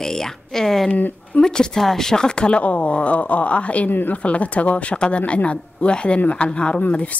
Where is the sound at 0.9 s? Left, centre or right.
Left.